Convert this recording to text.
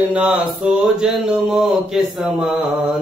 ना 100 जन्मों के समान।